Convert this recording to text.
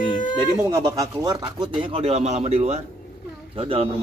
Jadi mau nggak bakal keluar, takut dia kalau dia lama-lama di luar. Soalnya dalam rumah.